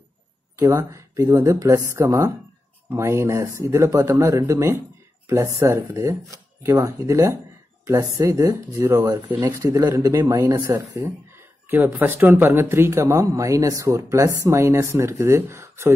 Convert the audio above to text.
ஓகேவா? இப்போ இது வந்து plus comma minus. இதில் பார்த்தோம்னா ரெண்டுமே ப்ளஸ்ஸாக இருக்குது. ஓகேவா? இதில் ப்ளஸ், இது ஜீரோவாக இருக்குது. நெக்ஸ்ட் இதில் ரெண்டுமே மைனஸாக இருக்குது. ஓகேவா? இப்போ ஃபர்ஸ்ட் ஒன் பாருங்க, 3 comma -4 plus மைனஸ்னு இருக்குது. ஸோ.